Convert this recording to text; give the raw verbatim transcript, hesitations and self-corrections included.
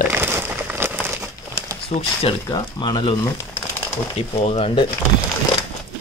സൂക്ഷിച്ചെടുക്കുക, മണലൊന്നും പൊട്ടിപ്പോകാണ്ട്.